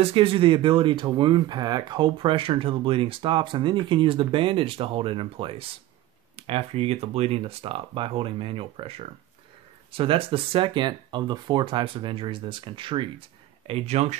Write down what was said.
This gives you the ability to wound pack, hold pressure until the bleeding stops, and then you can use the bandage to hold it in place after you get the bleeding to stop by holding manual pressure. So that's the second of the four types of injuries this can treat, a juncture.